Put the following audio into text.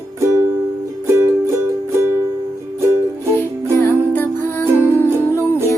น้ำตาพังลงย